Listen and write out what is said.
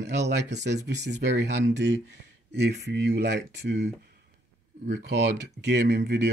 Like I says, this is very handy if you like to record gaming videos.